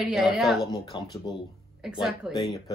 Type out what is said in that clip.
And I felt a lot more comfortable. Exactly. Like being a